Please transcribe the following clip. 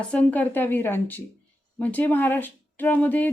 रासनकर्त्या वीरांची. म्हणजे महाराष्ट्रामध्ये.